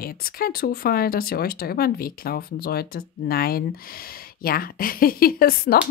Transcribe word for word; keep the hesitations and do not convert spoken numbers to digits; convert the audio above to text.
Jetzt kein Zufall, dass ihr euch da über den Weg laufen solltet. Nein. Ja, hier ist noch